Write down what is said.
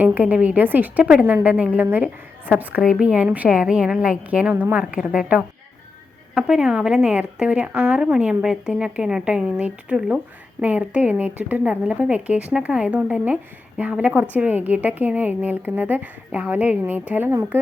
നിങ്ങൾക്ക് എന്റെ videos ഇഷ്ടപ്പെടുന്നുണ്ടെന്നെങ്കിലൊന്നൊരു subscribe ചെയ്യാനും ഷെയർ ചെയ്യാനും ലൈക്ക് ചെയ്യാനും ഒന്നും മറക്കരുത് കേട്ടോ. അപ്പോൾ രാവിലെ നേരത്തെ ഒരു 6 മണിയാകുമ്പോഴത്തേനൊക്കെയാണ് കേട്ടോ എഴുന്നേറ്റിട്ടുള്ളൂ. നേരത്തെ എഴുന്നേറ്റിട്ടുണ്ടായിരുന്നില്ല. അപ്പോൾ വെക്കേഷനൊക്കെ ആയതുകൊണ്ട് തന്നെ രാവിലെ കുറച്ച് വൈകിട്ടൊക്കെയാണ് എഴുന്നേൽക്കുന്നത്. രാവിലെ എഴുന്നേറ്റാലും നമുക്ക്